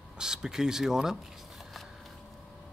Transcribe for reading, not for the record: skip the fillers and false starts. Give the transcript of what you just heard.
Speakeasy owner.